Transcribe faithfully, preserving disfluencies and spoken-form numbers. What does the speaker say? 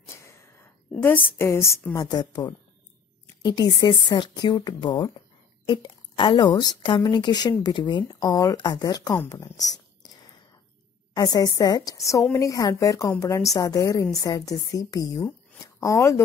This is motherboard. It is a circuit board. It allows communication between all other components. As I said, so many hardware components are there inside the C P U. All